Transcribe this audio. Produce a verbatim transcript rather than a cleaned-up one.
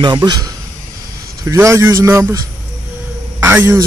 Numbers. So if y'all use numbers, I use.